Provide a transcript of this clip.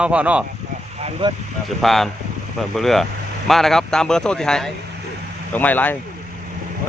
พ่อเนาะ ผ่านเบิด สิผ่านเบอร์เรือมานะครับ ตามเบอร์โทรที่ให้ ดอกไม้ไล่